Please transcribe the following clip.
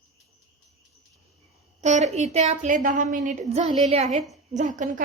तर इथे आपले 10 मिनिट झालेले आहेत. झाकण.